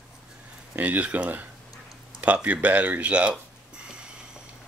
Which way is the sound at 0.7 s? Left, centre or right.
Right.